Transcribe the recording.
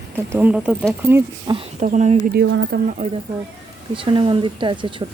তো তোমরা তো দেখোনি, তখন আমি ভিডিও বানাতাম না। ওই দেখো পিছনে মন্দিরটা আছে ছোট্ট।